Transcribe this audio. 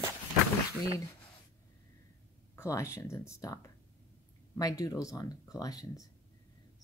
Just read Colossians and stop. My doodles on Colossians.